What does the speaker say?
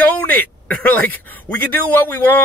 own it. Like, we can do what we want.